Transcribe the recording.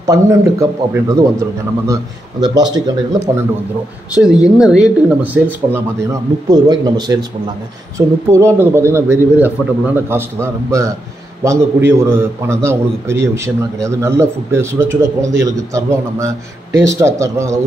12 cup அப்படின்றது வந்துருங்க. நம்ம அந்த பிளாஸ்டிக் கண்டெய்னரில் 12 வந்துடும். ஸோ இது என்ன ரேட்டுக்கு நம்ம சேல்ஸ் பண்ணலாம் பார்த்தீங்கன்னா 30 ரூபாய்க்கு நம்ம சேல்ஸ் பண்ணலாங்க. ஸோ 30 ரூபான்றது பார்த்தீங்கன்னா வெரி வெரி அஃபோர்டபுளான காஸ்ட்டு தான். ரொம்ப வாங்கக்கூடிய ஒரு பணம் தான், உங்களுக்கு பெரிய விஷயம்லாம் கிடையாது. நல்ல ஃபுட்டு சுட சுட குழந்தைகளுக்கு தர்றோம், நம்ம டேஸ்ட்டாக தர்றோம். அதை.